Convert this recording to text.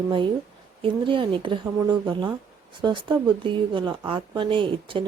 ఇంద్రియ నిగ్రహమును గల స్వస్థ బుద్ధియు గల ఆత్మనే ఇచ్చెను.